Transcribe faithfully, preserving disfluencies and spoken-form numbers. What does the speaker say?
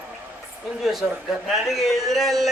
ಒಂದು ಸ್ವರ್ಗ. ನನಗೆ ಇದರೆಲ್ಲ.